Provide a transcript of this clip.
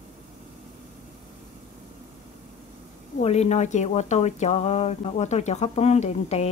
Ua li no ces ua tau cov qhob poob ntev ntev.